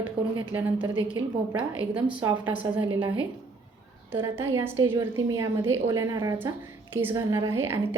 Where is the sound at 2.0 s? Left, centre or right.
Centre.